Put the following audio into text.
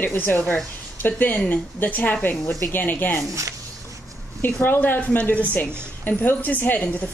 It was over, but then the tapping would begin again. He crawled out from under the sink and poked his head into the